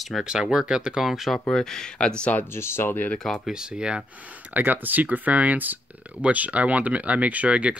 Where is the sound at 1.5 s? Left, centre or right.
Centre.